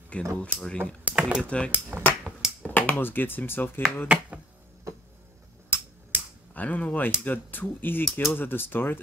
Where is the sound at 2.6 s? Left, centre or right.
Left.